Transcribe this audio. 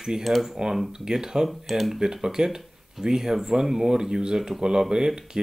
We have on GitHub and Bitbucket. We have one more user to collaborate,